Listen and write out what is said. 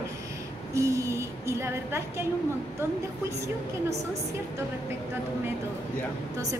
Y la verdad es que hay un montón de juicios que no son ciertos respecto a tu método. Entonces,